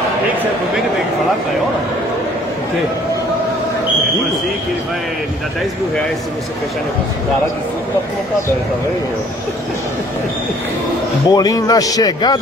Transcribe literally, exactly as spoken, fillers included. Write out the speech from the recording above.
Tem que ser comigo, tem que falar com a Gaiola? O quê? Ele falou assim que ele vai me dar dez mil reais se você fechar negócio. Cara de cinco dá pra montar dez, tá vendo? Bolinho na chegada.